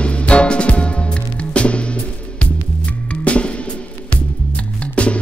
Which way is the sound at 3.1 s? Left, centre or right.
Left.